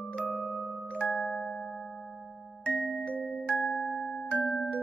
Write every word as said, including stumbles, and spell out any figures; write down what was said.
(no speech)